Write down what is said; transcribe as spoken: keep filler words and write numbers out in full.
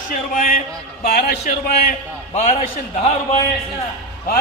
रुपये, बाराशे रुपये, बाराशे दहा रुपये.